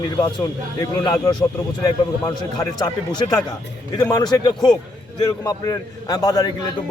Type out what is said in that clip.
নির্বাচন এগুলো না করা 17 বছর একভাবে মানুষের ঘাড়ের চাপে বসে থাকা, এতে মানুষের একটা ক্ষোভ। যেরকম আপনার বাজারে গেলে তো।